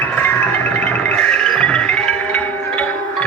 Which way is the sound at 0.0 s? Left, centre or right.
Left.